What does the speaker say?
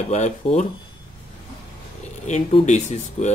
By 4 into DC square.